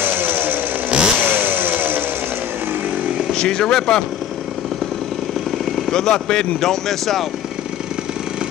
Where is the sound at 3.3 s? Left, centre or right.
Centre.